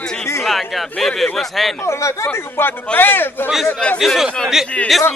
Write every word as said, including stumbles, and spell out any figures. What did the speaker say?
T Fly got baby, what's happening? Oh, like that nigga bought the bands. This, this, this, this.